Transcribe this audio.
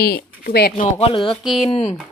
8 หน่อก็เหลือกิน